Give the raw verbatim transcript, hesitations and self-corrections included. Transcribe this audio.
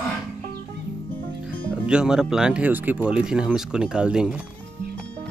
अब जो हमारा प्लांट है उसकी पॉलीथीन हम इसको निकाल देंगे।